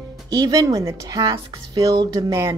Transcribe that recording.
Even when the tasks feel demanding.